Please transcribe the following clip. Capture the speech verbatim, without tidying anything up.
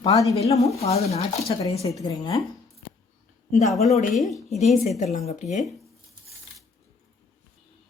பாதி வெல்லமும் பாதி நாட்டு சர்க்கரையும் சேர்த்துக்கிறேங்க. இந்த அவலோடையே இதையும் சேர்த்துடலாங்க அப்படியே.